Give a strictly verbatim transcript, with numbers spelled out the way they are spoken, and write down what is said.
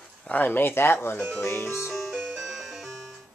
I made that one a breeze.